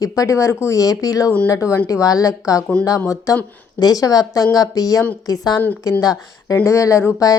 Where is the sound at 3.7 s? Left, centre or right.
Left.